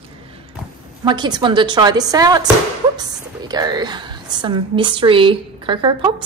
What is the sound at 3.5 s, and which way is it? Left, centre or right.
A woman's voice, centre.